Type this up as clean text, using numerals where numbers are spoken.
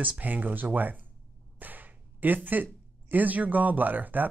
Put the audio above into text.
This pain goes away. If it is your gallbladder, that